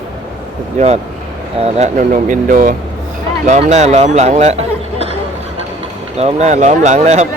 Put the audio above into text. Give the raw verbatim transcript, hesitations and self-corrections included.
สุดยอดเอาละหนุ่มๆอินโด ล้อมหน้าล้อมหลังแล้ว ล้อมหน้าล้อมหลังแล้วครับ